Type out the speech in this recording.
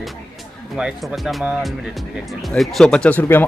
ટૂંકમાં 150માં અનલિમિટેડ. 150 રૂપિયામાં.